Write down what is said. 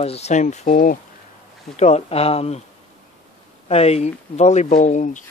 As I've seen before, we've got a volleyball